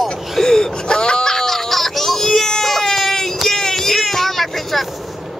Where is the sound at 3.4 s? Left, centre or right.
Centre.